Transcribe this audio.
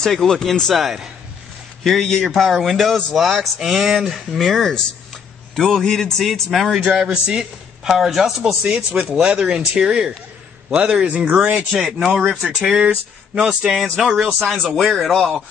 Take a look inside. Here you get your power windows, locks, and mirrors. Dual heated seats, memory driver seat, power adjustable seats with leather interior. Leather is in great shape, no rips or tears, no stains, no real signs of wear at all.